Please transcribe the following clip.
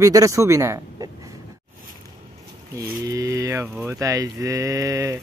ভিতরে ছবি না। ভূত আইছে।